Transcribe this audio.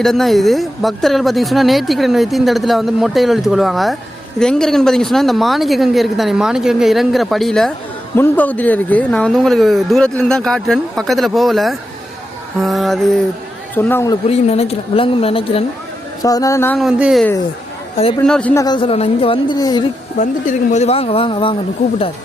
இடம் தான் இது. பக்தர்கள் பார்த்தீங்கன்னா சொன்னால் நேர்த்திக்கடன் வைத்து இந்த இடத்துல வந்து மொட்டைகள் ஒழித்துக் கொள்வாங்க. இது எங்கே இருக்குன்னு பார்த்தீங்கன்னா சொன்னால் இந்த மாணிக்க கங்கை இருக்குது தானே, மாணிக்க கங்கை இறங்குற படியில் முன்பகுதியில் இருக்குது. நான் வந்து உங்களுக்கு தூரத்துலேருந்து தான் காட்டுறேன், பக்கத்தில் போகலை. அது சொன்னால் உங்களுக்கு புரியும் நினைக்கிறேன், விளங்கும் நினைக்கிறேன். ஸோ அதனால் நாங்கள் வந்து அது எப்படின்னா ஒரு சின்ன கதை சொல்லுவேன். நான் இங்கே வந்துட்டு இருக்கும்போது வாங்க வாங்க வாங்கன்னு கூப்பிட்டார்.